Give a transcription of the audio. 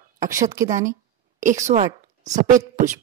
अक्षत के दाने, 108 सफेद पुष्प।